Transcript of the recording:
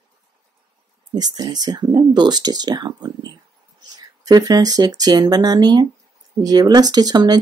इस तरह से हमने 2 स्टिच यहाँ बुननी है। फिर फ्रेंड्स एक चेन बनानी है। ये वाला स्टिच हमने